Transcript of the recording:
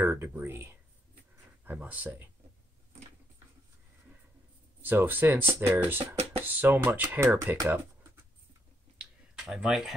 Debris, I must say. So since there's so much hair pickup, I might